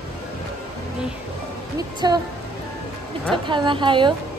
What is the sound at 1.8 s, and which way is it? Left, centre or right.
Speech, centre.